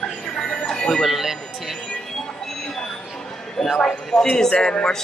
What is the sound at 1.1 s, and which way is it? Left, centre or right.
Speech, centre.